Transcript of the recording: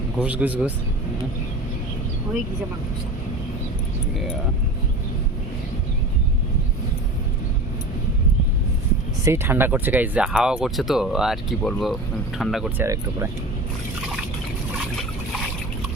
ঘুষ ঘুষ ঘুষ। হয়ে গেছে মাংস। সেই ঠান্ডা করছে গাইজ, হাওয়া করছে তো আর কি বলবো, ঠান্ডা করছে আর একটু করে।